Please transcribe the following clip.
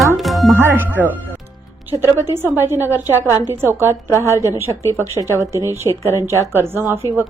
महाराष्ट्र. छत्रपती संभाजीनगरच्या क्रांती चौकात प्रहार जनशक्ती पक्षाच्या वतीने शेतकऱ्यांच्या कर्जमाफी व